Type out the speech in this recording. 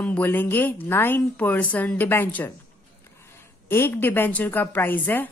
हम बोलेंगे 9% डिबेंचर। एक डिबेंचर का प्राइस है।